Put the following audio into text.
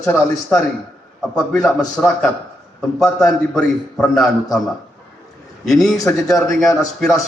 Secara lestari apabila masyarakat tempatan diberi peranan utama. Ini sejajar dengan aspirasi.